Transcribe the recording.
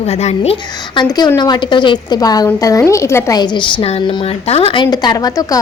కదా అన్నీ, అందుకే ఉన్న వాటితో చేస్తే బాగుంటుందని ఇట్లా ట్రై చేసిన అన్నమాట. అండ్ తర్వాత ఒక